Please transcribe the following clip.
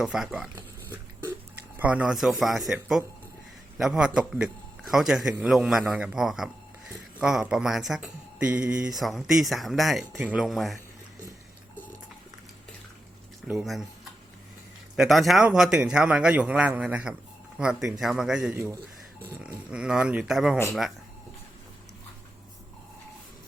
ฟาก่อน พอนอนโซฟาเสร็จปุ๊บ แล้วพอตกดึกเขาจะถึงลงมานอนกับพ่อครับ ก็ประมาณสักตี 2ตี 3ได้ถึงลงมา ดูมัน แต่ตอนเช้าพอตื่นเช้ามันก็อยู่ข้างล่างแล้วนะครับ พอตื่นเช้ามันก็จะอยู่ นอนอยู่ใต้ผ้าห่มละ